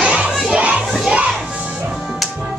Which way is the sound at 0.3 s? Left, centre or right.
Centre.